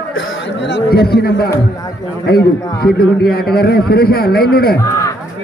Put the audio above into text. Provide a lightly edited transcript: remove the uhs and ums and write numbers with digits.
Jersey number 5 Sidlagundi ಆಟಗಾರರು Suresh line ನೋಡ.